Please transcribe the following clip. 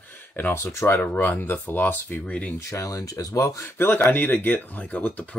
And also try to run the philosophy reading challenge as well. I feel like I need to get like with the